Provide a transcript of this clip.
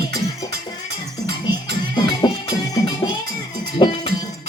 நானே.